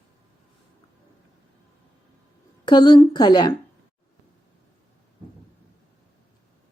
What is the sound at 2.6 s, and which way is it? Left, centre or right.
Speech, centre.